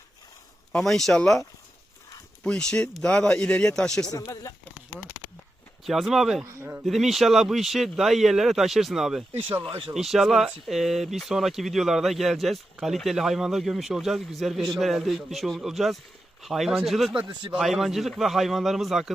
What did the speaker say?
Ama inşallah bu işi daha da ileriye taşırsın. Kazım abi, dedim inşallah bu işi daha iyi yerlere taşırsın abi. İnşallah inşallah. İnşallah bir sonraki videolarda geleceğiz. Kaliteli hayvanlar görmüş olacağız. Güzel verimler elde etmiş olacağız. Hayvancılık ve hayvanlarımız hakkında.